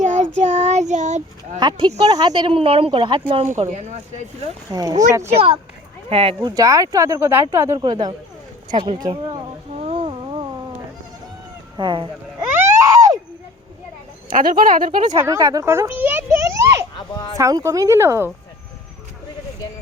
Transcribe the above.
হাত ঠিক করো, হাত এরকম নরম করো, হাত নরম করো। হ্যাঁ। Good job. হ্যাঁ, গুড। যা, একটু আদর করে দাও, একটু আদর করে দাও ছাগলকে। হ্যাঁ, আদর করো, আদর করো ছাগলকে, আদর করো। সাউন্ড কমিয়ে দিল।